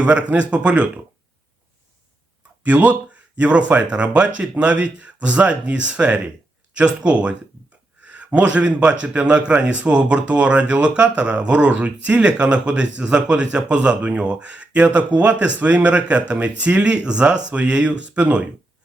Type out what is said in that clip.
Вверх-вниз по польоту. Пілот Єврофайтера бачить навіть в задній сфері, частково. Може він бачити на екрані свого бортового радіолокатора ворожу ціль, яка знаходиться позаду нього, і атакувати своїми ракетами цілі за своєю спиною.